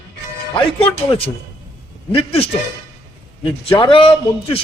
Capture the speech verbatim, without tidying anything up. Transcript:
High court বলেছিল নির্দিষ্টভাবে যে যারা মন্ত্রী।